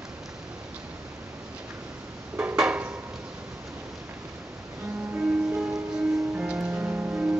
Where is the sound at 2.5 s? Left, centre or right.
Centre.